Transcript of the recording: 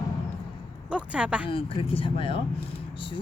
꼭 잡아. 응, 그렇게 잡아요.